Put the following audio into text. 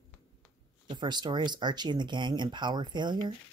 The first story is Archie and the Gang and Power Failure.